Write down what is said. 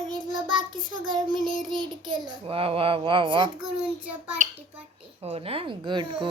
बघितलं, बाकी सगळं मी रीड केलं. वा वा वा वा. सद्गुरूंच्या पाठी पाठी. हो ना, गुड.